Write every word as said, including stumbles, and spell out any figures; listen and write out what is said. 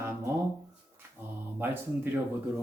나눠 어, 말씀드려 보도록.